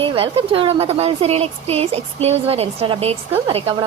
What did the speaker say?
Welcome to நம்ம Tamil serial express. Exclusive and instant அப்டேட்ஸ்க்கு மறக்காம.